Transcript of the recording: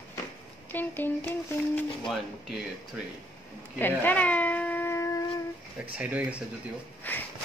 Tin tin tin tin. 1 2 3। এক side হয়ে গেছে যদিও।